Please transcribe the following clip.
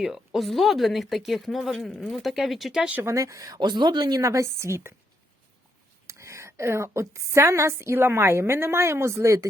Озлоблених таких, ну, таке відчуття, що вони озлоблені на весь світ. От це нас і ламає. Ми не маємо злитися.